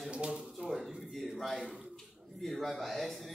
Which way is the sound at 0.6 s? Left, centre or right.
Centre.